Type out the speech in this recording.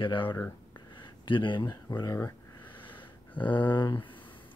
Get out or get in, whatever.